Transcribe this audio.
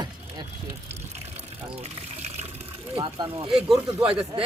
100 100। এই গরু তো দোয়াইতেছে।